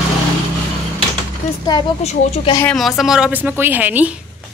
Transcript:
तो इस टाइप का कुछ हो चुका है मौसम और ऑफिस में कोई है नहीं।